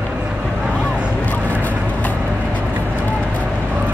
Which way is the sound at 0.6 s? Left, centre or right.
Centre.